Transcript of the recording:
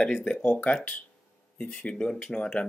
That is the OCAT. If you don't know what I'm